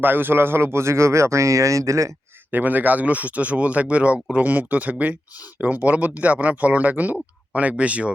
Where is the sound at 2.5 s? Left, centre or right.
Right.